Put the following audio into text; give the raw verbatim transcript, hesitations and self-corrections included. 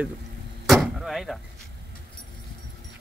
అరవై ఐదా?